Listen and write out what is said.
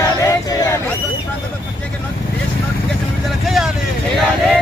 ఆదివాసీ ప్రాంతాల్లో ప్రత్యేక నోటిఫికేషన్ విడుదల చేయాలి.